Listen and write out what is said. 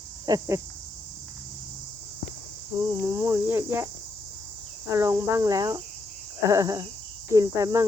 โอ้ มะม่วงเยอะแยะ เอาลงบ้างแล้ว กินไปบ้าง